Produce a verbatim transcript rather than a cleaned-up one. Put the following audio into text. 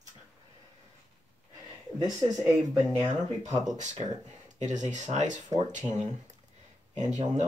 This is a Banana Republic skirt. It is a size fourteen, and you'll notice